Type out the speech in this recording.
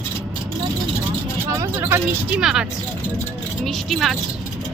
সমস্ত রকম মিষ্টি মাছ, মিষ্টি মাছ।